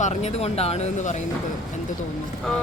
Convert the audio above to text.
പറഞ്ഞത് കൊണ്ടാണ് എന്ന് പറയുന്നത് എന്ത് തോന്നുന്നു?